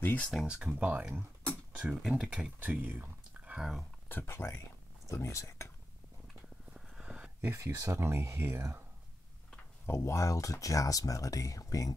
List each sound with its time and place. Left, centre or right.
0.3 s speech: centre
1.5 s a sound: centre
2.0 s speech: centre
3.5 s speech: centre
4.1 s speech: left
6.7 s vehicle: centre
7.4 s speech: right
9.8 s speech: left